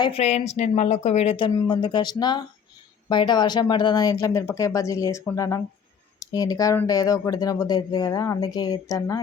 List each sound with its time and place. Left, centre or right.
0.0 s speech: left